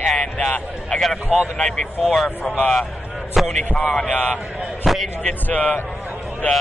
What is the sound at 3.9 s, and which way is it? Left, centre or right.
Speech, left.